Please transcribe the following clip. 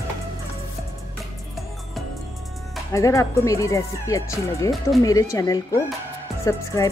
अगर आपको मेरी रेसिपी अच्छी लगे तो मेरे चैनल को सब्सक्राइब।